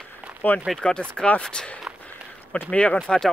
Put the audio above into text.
Und mit Gottes Kraft und mehreren Vater.